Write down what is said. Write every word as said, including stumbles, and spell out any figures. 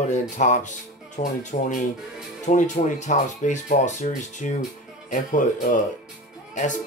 Put in Topps twenty twenty, twenty twenty Topps Baseball Series two and put uh, S.